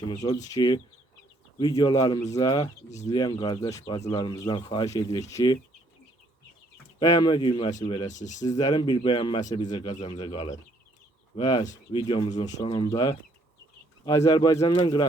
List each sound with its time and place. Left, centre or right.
0.1 s speech: centre
7.0 s speech: centre; by 8.4 s left
8.5 s speech: centre
11.6 s speech: left
14.3 s speech: centre